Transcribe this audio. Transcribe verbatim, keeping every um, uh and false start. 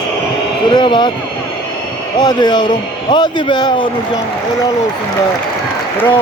Şuraya bak. Hadi yavrum. Hadi be Onurcan. Helal olsun be. Bravo.